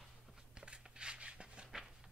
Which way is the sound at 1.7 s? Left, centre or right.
Centre.